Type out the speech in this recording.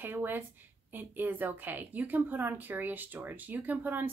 With, it is okay. You can put on Curious George. You can put on